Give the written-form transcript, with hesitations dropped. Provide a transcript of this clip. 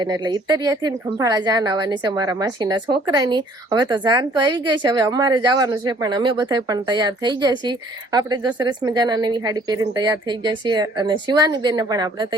એટલે ઇતરિયાથી ખંભાળા જાન આવવાની છે મારા માસીના છોકરાની. હવે તો જાન તો આવી ગઈ છે, હવે અમારે જવાનું છે, પણ અમે બધા પણ તૈયાર થઈ ગયા છીએ. આપણે જો સરસ મજાના નવી સાડી પહેરીને તૈયાર થઈ ગયા છીએ અને શિવાની બેનને પણ આપણે.